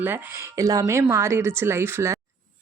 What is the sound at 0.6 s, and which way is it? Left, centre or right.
Speech, right.